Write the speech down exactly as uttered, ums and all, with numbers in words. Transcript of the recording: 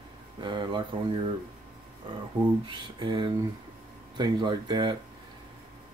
uh, like on your uh, whoops and things like that.